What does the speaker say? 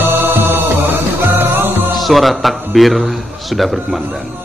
Suara takbir sudah berkumandang.